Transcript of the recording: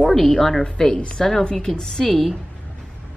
Warty on her face. I don't know if you can see.